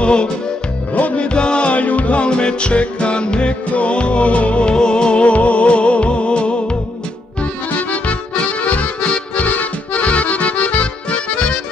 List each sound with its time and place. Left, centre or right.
0.0 s music: left
7.9 s accordion: left
9.0 s music: left
9.4 s accordion: left